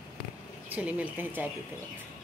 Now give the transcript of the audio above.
चलिए मिलते हैं चाय पीते वक्त।